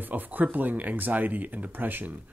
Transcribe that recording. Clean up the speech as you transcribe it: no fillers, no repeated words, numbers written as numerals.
Of crippling anxiety and depression.